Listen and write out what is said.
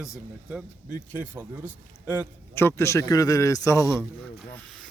Gezdirmekten büyük keyif alıyoruz. Evet. Çok teşekkür ederiz. Sağ olun. Hocam.